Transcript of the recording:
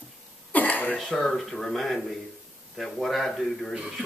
But it serves to remind me that what I do during the